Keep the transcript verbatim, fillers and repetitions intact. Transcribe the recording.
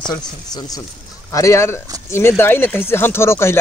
सुन सुन सुन सुन, अरे यार इमे दाई न कहीं से हम थोड़ो कहिला।